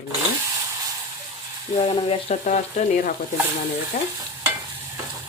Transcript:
ನಾನು ಇವಾಗ ನಮ್ಗೆ ಎಷ್ಟು ಅಷ್ಟು ನೀರು ಹಾಕೋತೀನಿ ರೀ ನಾನು ಇದಕ್ಕೆ.